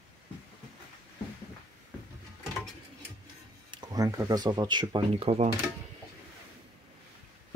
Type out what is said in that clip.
Kuchenka gazowa trzypalnikowa.